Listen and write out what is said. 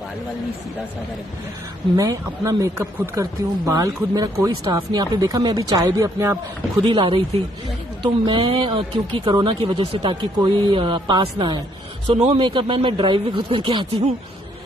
बाल वाल नहीं, सीधा साधा रखती है। मैं अपना मेकअप खुद करती हूँ, बाल खुद, मेरा कोई स्टाफ नहीं। आपने देखा मैं अभी चाय भी अपने आप खुद ही ला रही थी। तो मैं क्योंकि कोरोना की वजह से, ताकि कोई पास ना आए, सो no makeup man, मैं ड्राइव भी खुद करके आती हूँ।